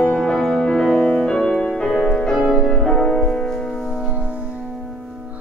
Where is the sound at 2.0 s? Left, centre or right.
Centre.